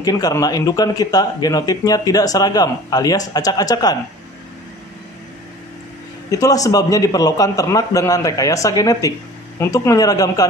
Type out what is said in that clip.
Mungkin karena indukan kita genotipnya tidak seragam alias acak-acakan. Itulah sebabnya diperlukan ternak dengan rekayasa genetik untuk menyeragamkan.